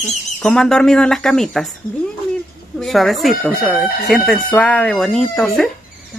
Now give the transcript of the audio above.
¿Cómo han dormido en las camitas? Bien, bien. Suavecito. Suavecito. ¿Sienten suave, bonito, sí?